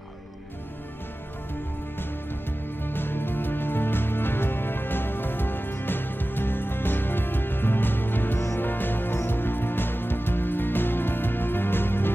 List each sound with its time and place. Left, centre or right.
2.8 s music: left